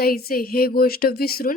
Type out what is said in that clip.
जायचे हे गोष्ट विसरून.